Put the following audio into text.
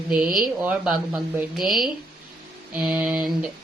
Birthday or bago mag-birthday. And